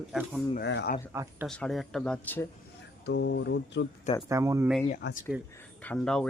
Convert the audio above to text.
এখন আর 8টা 8:30 বাজছে, তো রোদ টোদ তেমন নেই আজকে, ঠান্ডাও।